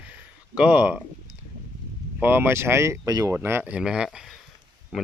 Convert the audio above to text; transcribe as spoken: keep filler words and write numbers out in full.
ก็ พอมาใช้ประโยชน์นะฮะเห็นไหมฮะ